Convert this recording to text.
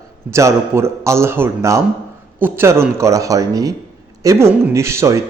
যার উপর আল্লাহর নাম উচ্চারণ করা হয়নি, এবং নিশ্চয়।